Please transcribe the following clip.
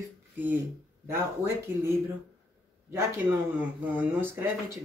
Que dá o equilíbrio. Já que não escreve, a gente